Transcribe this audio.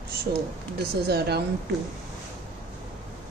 So this is around 2.